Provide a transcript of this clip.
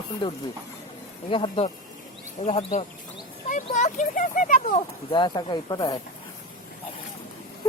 উঠবি। এই যে হাত ধর, এই যে হাত ধর। ওই বকির কাছে যাবো। যা শাখা এই পারে।